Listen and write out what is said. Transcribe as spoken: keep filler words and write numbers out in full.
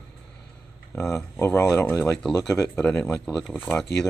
Uh, overall, I don't really like the look of it, but I didn't like the look of a Glock either.